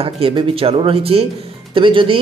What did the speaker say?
ଯାହାକି ଏବେ ବି ଚାଲୁ ରହିଛି। ତେବେ ଯଦି।